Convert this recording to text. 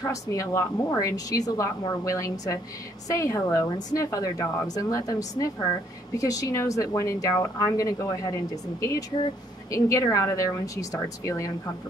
Trust me a lot more, and she's a lot more willing to say hello and sniff other dogs and let them sniff her, because she knows that when in doubt, I'm going to go ahead and disengage her and get her out of there when she starts feeling uncomfortable.